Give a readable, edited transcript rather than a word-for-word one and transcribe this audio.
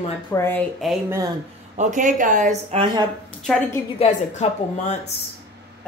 I pray. Amen. Okay, guys, I have tried to give you guys a couple months.